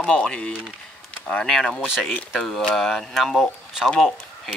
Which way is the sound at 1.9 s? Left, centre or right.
Centre.